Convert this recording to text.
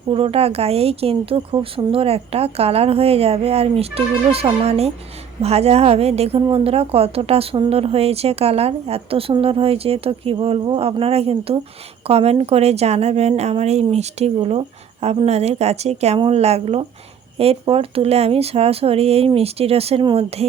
পুরোটা গায়েই কিন্তু খুব সুন্দর একটা কালার হয়ে যাবে আর মিষ্টিগুলো সমানে ভাজা হবে। দেখুন বন্ধুরা, কতটা সুন্দর হয়েছে কালার, এত সুন্দর হয়েছে তো কি বলবো। আপনারা কিন্তু কমেন্ট করে জানাবেন আমার এই মিষ্টিগুলো আপনাদের কাছে কেমন লাগলো। এরপর তুলে আমি সরাসরি এই মিষ্টি রসের মধ্যে।